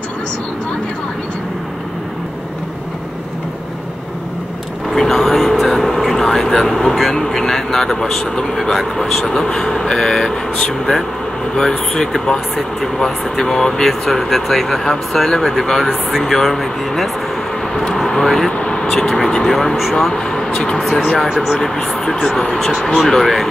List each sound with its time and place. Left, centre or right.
4.8 s speech: centre
17.8 s vehicle: centre
18.6 s vehicle: left
18.9 s speech: centre
20.2 s speech: centre